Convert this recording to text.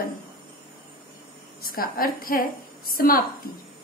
इसका अर्थ है समाप्ति।